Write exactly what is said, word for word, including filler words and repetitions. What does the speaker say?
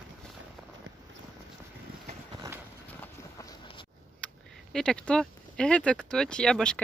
Это кто? Это кто? Чья башка?